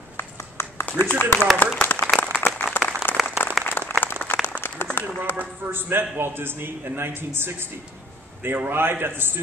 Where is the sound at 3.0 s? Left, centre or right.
Left.